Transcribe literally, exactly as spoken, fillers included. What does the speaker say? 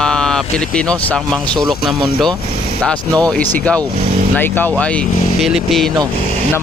Pilipino sa mang sulok ng mundo, taas noo isigaw na ikaw ay Pilipino na.